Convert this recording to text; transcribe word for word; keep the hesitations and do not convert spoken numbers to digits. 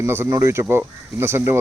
ഇന്നസെൻറ്റിനോട് ചോദിച്ചപ്പോൾ ഇന്നസെൻറ്റും.